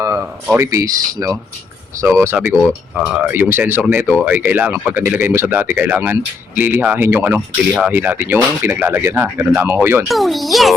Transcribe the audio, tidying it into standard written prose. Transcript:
Orifice, no? So sabi ko, yung sensor nito ay kailangan pagka nilagay mo sa dati, kailangan lilihahin yung ano, lilihahin natin yung pinaglalagyan ha. Ganun lamang ho yun. So